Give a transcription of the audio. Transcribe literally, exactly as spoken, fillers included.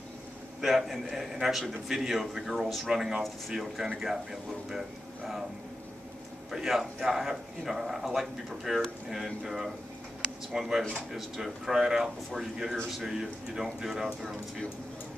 That and, and actually the video of the girls running off the field kind of got me a little bit. Um, but yeah, yeah, I have, you know, I, I like to be prepared, and uh, it's one way is to cry it out before you get here so you, you don't do it out there on the field.